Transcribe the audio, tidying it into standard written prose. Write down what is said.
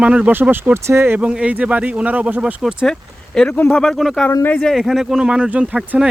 মানুষ বসবাস করছে এবং এই যে বাড়ি ওনারাও বসবাস করছে। এরকম ভাবার কোনো কারণ নেই যে এখানে কোনো মানুষজন থাকছে না।